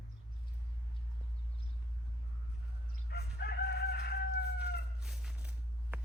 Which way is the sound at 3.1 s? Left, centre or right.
Left.